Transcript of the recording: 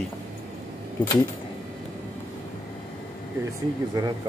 क्योंकि एसी की ज़रूरत।